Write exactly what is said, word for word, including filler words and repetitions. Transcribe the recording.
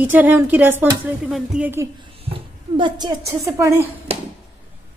Teacher है उनकी responsibility बनती है कि बच्चे अच्छे से पढ़ें।